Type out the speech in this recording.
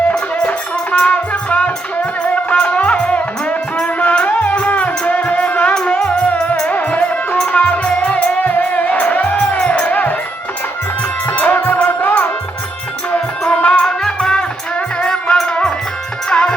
তোমার বাসের ভালো, তোমার বাসের ভালো, তোমারে তোমার বাসের ভালো।